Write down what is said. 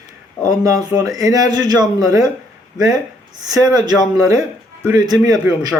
Ondan sonra enerji camları ve sera camları üretimi yapıyormuş.